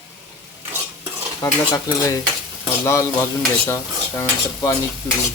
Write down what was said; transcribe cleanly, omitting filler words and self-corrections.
कांदा टाकलेला आहे, हा लाल भाजून घ्यायचा. त्यानंतर पाणी.